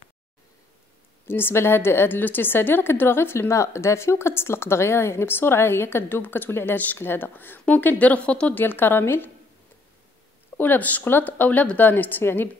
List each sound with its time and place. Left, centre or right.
1.2 s a woman's voice: left; by 8.5 s centre
8.5 s a woman's voice: left
10.6 s a woman's voice: left